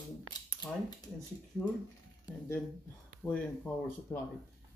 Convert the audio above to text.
Tight and secured, and then way and power supply.